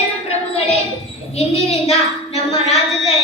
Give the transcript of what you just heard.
ಪ್ರಭುಗಳೇ? ಇಂದಿನಿಂದ ನಮ್ಮ ರಾಜ್ಯದ.